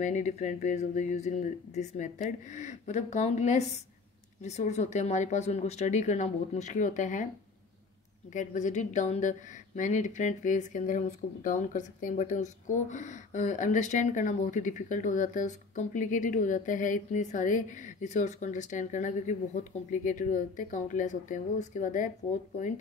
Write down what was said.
Many different ways of the using this method. मतलब countless resource होते हैं हमारे पास, उनको स्टडी करना बहुत मुश्किल होता है। Get budgeted down the many different ways के अंदर हम उसको डाउन कर सकते हैं, बट उसको अंडरस्टैंड करना बहुत ही डिफिकल्ट हो जाता है, उसको कॉम्प्लिकेटेड हो जाता है इतने सारे रिसोर्स को अंडरस्टैंड करना, क्योंकि बहुत कॉम्प्लिकेटेड हो जाते हैं, काउंटलेस होते हैं वो। उसके बाद है फोर्थ पॉइंट।